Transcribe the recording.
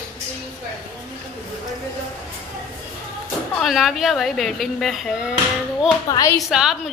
और नाबिया भाई बैटिंग पे है। ओ भाई साहब।